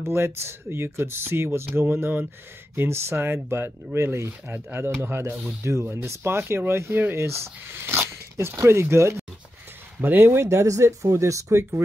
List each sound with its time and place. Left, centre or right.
0.1 s speech: right
6.0 s speech: right
9.9 s speech: right
10.4 s speech: right